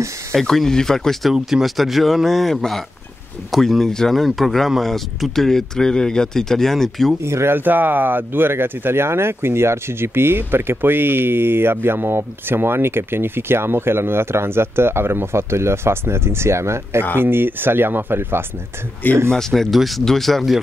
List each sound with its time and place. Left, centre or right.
0.3 s speech: centre
7.2 s speech: right
19.3 s speech: centre